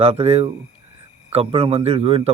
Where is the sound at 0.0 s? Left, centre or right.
Centre.